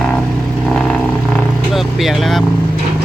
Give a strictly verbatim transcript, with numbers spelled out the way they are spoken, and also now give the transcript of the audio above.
เริ่มเปียกแล้วครับ